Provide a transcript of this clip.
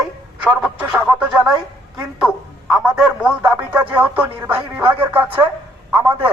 সর্বোচ্চ স্বাগত জানাই, কিন্তু আমাদের মূল দাবিটা যেহেতু নির্বাহী বিভাগের কাছে, আমাদের।